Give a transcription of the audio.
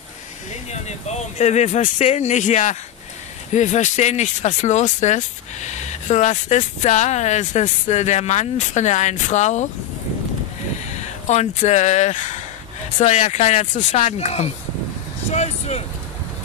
Wir verstehen nicht, ja. Wir verstehen nicht, was los ist. Was ist da? Es ist der Mann von der einen Frau. Und soll ja keiner zu Schaden kommen. Scheiße!